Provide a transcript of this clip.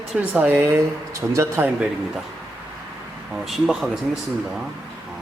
틀사의 전자타임벨입니다. 신박하게 생겼습니다.